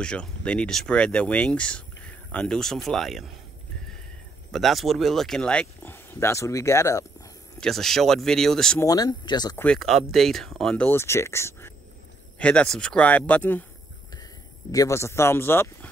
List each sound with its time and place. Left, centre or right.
0.0 s speech: centre
4.5 s speech: centre
7.6 s speech: centre
8.8 s speech: centre
9.7 s speech: centre
14.7 s speech: centre